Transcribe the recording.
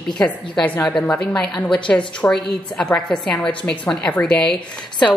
Because you guys know I've been loving my Unwiches. Troy eats a breakfast sandwich, makes one every day. So